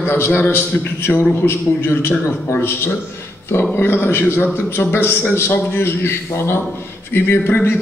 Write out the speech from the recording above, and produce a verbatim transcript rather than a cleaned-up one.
Za restytucją ruchu spółdzielczego w Polsce, to opowiada się za tym, co bezsensownie zniszczono w imię prymitywizmu.